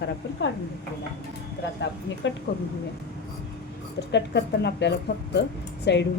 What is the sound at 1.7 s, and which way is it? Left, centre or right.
Speech, left.